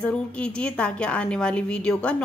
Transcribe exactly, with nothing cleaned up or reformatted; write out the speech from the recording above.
ज़रूर कीजिए ताकि आने वाली वीडियो का।